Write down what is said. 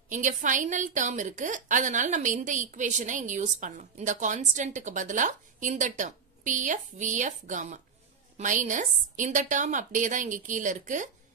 இங்க final term இருக்கு, அதனால நம்ம இந்த ஈக்குவேஷனை இங்க யூஸ் பண்ணோம். இந்த கான்ஸ்டன்ட்டுக்கு பதிலா இந்த term PF VF gamma minus இந்த டேர்ம் அப்படியே தான் இங்க கீழே இருக்கு.